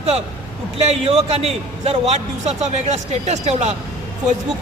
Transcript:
कुठल्या युवकांनी जर वाढदिवसाचा वेगळा स्टेटस ठेवला फेसबुक.